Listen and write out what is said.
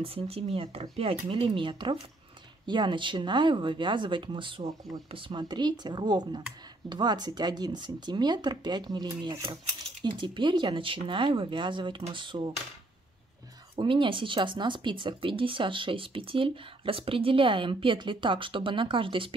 Сантиметр 5 миллиметров. Я начинаю вывязывать мысок. Вот, посмотрите, ровно 21 сантиметр 5 миллиметров. И теперь я начинаю вывязывать мысок. У меня сейчас на спицах 56 петель. Распределяем петли так, чтобы на каждой спице